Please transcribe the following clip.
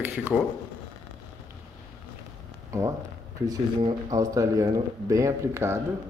Que ficou. Ó, piercingzinho australiano bem aplicado.